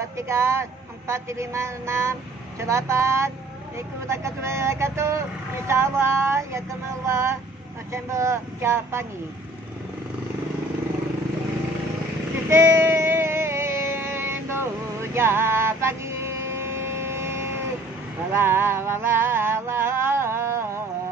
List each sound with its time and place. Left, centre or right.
0.0 s a woman's voice: right
12.4 s music: right
18.3 s a sound: right